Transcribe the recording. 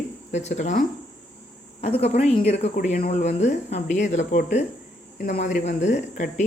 வச்சுக்கலாம். அதுக்கப்புறம் இங்கே இருக்கக்கூடிய நூல் வந்து அப்படியே இதில் போட்டு இந்த மாதிரி வந்து கட்டி.